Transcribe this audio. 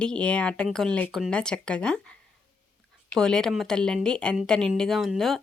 ఏ ఆటంకం లేకుండా చక్కగా. పోలేరమ్మ తల్లండి ఎంత నిండుగా ఉందో.